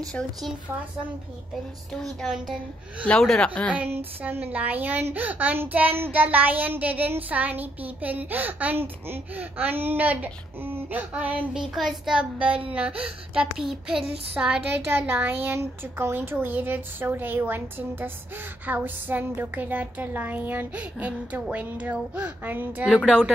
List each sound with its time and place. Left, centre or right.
0.2 s speech: left
1.9 s a child's voice: centre
3.7 s child singing: right
11.7 s a child's voice: centre
12.2 s child singing: centre
14.6 s child singing: right